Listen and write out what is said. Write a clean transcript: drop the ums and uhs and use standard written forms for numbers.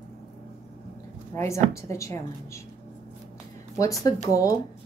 Rise up to the challenge. What's the goal?